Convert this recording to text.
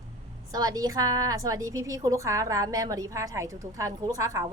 สวัสดีค่ะ สวัสดีพี่ๆคุณลูกค้าร้านแม่มารีผ้าไทยทุกๆท่านคุณลูกค้าขา